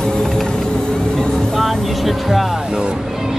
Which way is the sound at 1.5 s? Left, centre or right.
Centre.